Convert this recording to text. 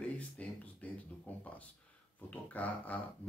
Três tempos dentro do compasso. Vou tocar a